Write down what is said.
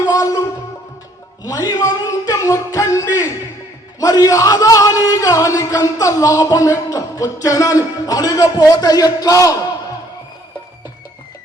వాళ్ళు మైమనుంటే మొక్కండి, మరి ఆదాని గానికంత లాభం ఎట్లా వచ్చానని అడగపోతే ఎట్లా?